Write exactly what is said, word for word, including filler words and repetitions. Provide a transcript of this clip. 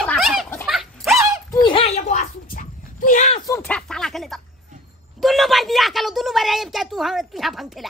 तू है एगो आसू छै, तू यहाँ आसू छै साला के नहीं त दुनू बार बियाह केलौ, दुनू बार आबि के तू तू यहाँ भंग।